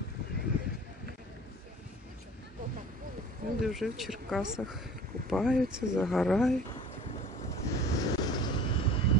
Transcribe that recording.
Люди вже в Черкасах купаються, загорають.